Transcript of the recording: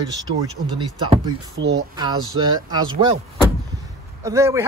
Load of storage underneath that boot floor as well. And there we